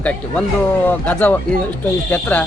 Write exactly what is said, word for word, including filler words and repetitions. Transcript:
ಕಟ್ಟಿ ಒಂದು ಗಜ ಇಷ್ಟು ಇಷ್ಟು ಎತ್ತರ.